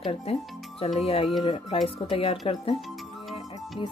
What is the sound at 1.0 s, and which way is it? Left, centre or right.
Speech, centre.